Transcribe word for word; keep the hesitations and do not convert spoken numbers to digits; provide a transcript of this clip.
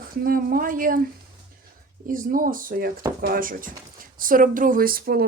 Немає і зносу, як то кажуть. сорок другий з половиною.